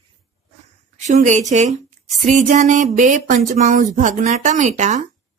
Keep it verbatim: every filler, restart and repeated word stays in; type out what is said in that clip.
શું કહે છે? શ્રીજાને બે પંચમાંશ ભાગના ટમેટા.